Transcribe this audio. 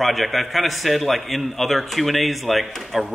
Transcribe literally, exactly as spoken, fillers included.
Project. I've kind of said like in other Q and A's, like a